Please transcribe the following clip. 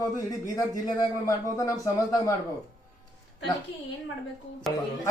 ಇಡೀ ಬೀದರ್ ಜಿಲ್ಲೆದಾಗ ಮಾಡ್ಬೋದು, ನಮ್ಮ ಸಮಾಜದಾಗ ಮಾಡ್ಬೋದು. ತನಿಖೆ ಏನ್ ಮಾಡ್ಬೇಕು?